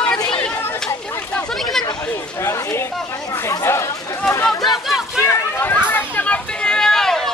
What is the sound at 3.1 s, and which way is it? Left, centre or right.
Chatter, left.